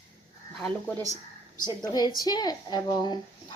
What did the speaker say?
ভালো করে সেদ্ধ হয়েছে এবং।